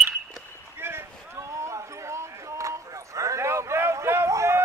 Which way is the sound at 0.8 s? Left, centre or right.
Right.